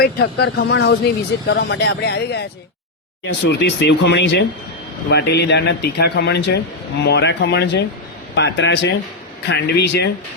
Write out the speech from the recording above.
Thakkar khaman હાઉસની visit કરવા માટે આપણે આવી ગયા છે. ત્યાં સુરતી સેવ ખમણી છે, વાટેલી દાળના તીખા ખમણ છે, મોરા ખમણ છે, પાતરા છે, ખાંડવી છે.